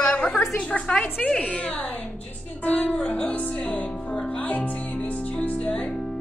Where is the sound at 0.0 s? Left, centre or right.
Centre.